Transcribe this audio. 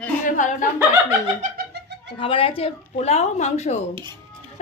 ভালো নাম চাটনি। তো খাবার আছে পোলাও, মাংস।